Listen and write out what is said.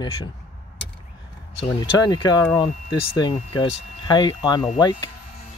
Ignition. So when you turn your car on, this thing goes, hey, I'm awake.